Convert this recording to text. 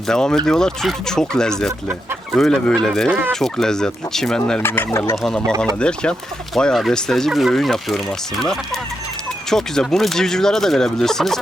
Devam ediyorlar çünkü çok lezzetli. Öyle böyle değil, çok lezzetli. Çimenler, mimenler, lahana mahana derken bayağı besleyici bir öğün yapıyorum aslında. Çok güzel. Bunu civcivlere de verebilirsiniz.